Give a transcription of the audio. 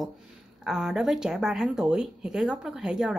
Đối với trẻ 3 tháng tuổi thì cái góc nó có thể dao.